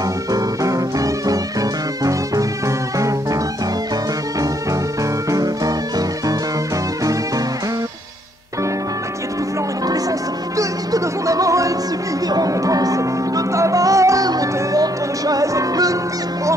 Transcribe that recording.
Maquillée de tout flanc et dans tous les sens, de de son amant, elle subit des remontrances. Le tabac, le théâtre de chaise, le.